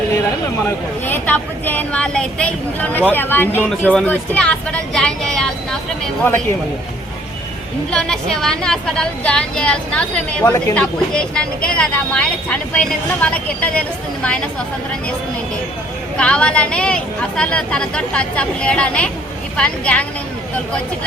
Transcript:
లేదని మేము మనకు. ఏ తప్పు చేయని వాళ్ళైతే ఇంట్లో ఉన్న శవాన్ని ఇంట్లో ఉన్న శవాన్ని తీసుకొచ్చి హాస్పిటల్ జాయిన్ చేయాల్సిన అవసరం ఏముంది? వాళ్ళకి ఏమని? ఇంట్లో ఉన్న శవాన్ని హాస్పిటల్ జాయిన్ చేయాల్సిన అవసరం ఏముంది? వాళ్ళకి ఎందుకు? తప్పు చేసినందుకే కదా మా ఆయన చనిపోయినా కూడా వాళ్ళకి ఎట్లా తెలుస్తుంది? మా ఆయన స్వతంత్రం చేసుకునేది కావాలనే అసలు తనతో టచ్ అప్ లేడనే ఈ పని గ్యాంగ్ తొలకొచ్చి ఇట్లా.